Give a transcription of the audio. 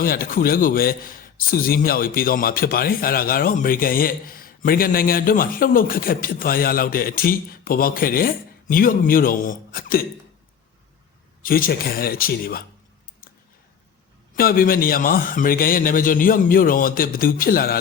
အရာတစ်ခုတည်းကိုပဲစုစည်းမျှဝေပေးတော့မှာဖြစ်ပါတယ်။အဲ့ဒါကတော့ American နိုင်ငံအတွင်းမှာလှုပ်လှုပ်ခတ်ခတ်ဖြစ်သွားရလောက်တဲ့အထိပေါ်ပေါက်ခဲ့တဲ့နယူးယောက်မြို့တော်ဝန်အသစ်ရွေးချယ်ခံရတဲ့အခြေအနေပါ။မျှဝေပေးမယ့်နေရာမှာ American ရဲ့နာမည်ကျော်နယူးယောက်မြို့တော်ဝန်အသစ်ဘယ်သူဖြစ်လာတာ။